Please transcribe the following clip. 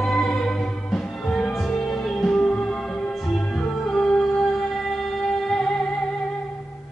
阮只有一句话。